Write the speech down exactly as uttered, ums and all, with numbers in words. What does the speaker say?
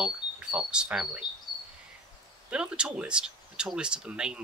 Dog and fox family. They're not the tallest. The tallest of the main